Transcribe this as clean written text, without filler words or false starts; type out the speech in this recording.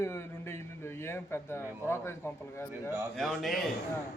ఉండే ఇల్లులు ఏం పెద్ద బ్రోకరేజ్ కొంపలు కాదు. ఏమండి?